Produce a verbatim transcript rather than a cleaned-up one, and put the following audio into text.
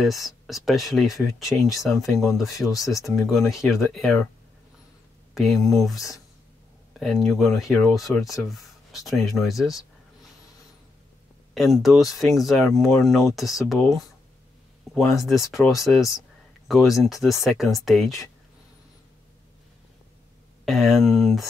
This, especially if you change something on the fuel system, you're gonna hear the air being moved and you're gonna hear all sorts of strange noises. And those things are more noticeable once this process goes into the second stage and